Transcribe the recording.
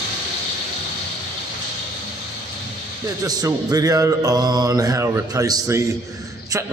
Yeah, just a short video on how to replace the track.